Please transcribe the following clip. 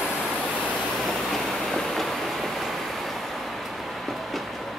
(no speech)